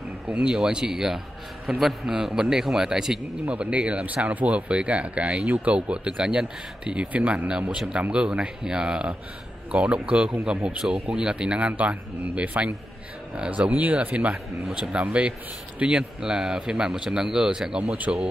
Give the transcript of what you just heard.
Cũng nhiều anh chị phân vân, vấn đề không phải là tài chính nhưng mà vấn đề là làm sao nó phù hợp với cả cái nhu cầu của từng cá nhân. Thì phiên bản 1.8G này có động cơ khung gầm hộp số cũng như là tính năng an toàn về phanh giống như là phiên bản 1.8V. Tuy nhiên là phiên bản 1.8G sẽ có một số